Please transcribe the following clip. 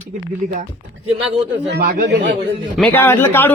Ticket दिली का? ते मागं होतं सर. मागं गेले. मी काय म्हटलं, काढू.